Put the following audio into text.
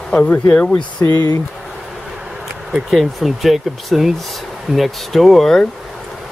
Over here we see it came from Jacobson's next door.